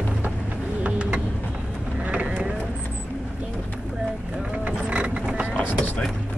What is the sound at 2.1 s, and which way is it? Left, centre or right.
Mechanisms, right.